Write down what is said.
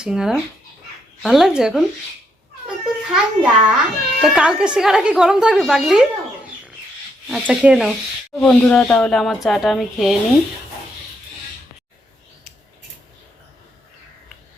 সিঙ্গারা ভালো লাগছে এখন? একটু ঠান্ডা। তো কালকে সিঙ্গারা কি গরম থাকবে পাগলি? আচ্ছা খেয়ে নাও। বন্ধুরা, তাহলে আমার চাটা আমি খেয়ে নিই।